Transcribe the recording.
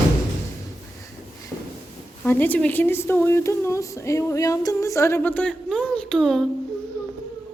Anneciğim ikiniz de uyudunuz. Uyandınız arabada. Ne oldu?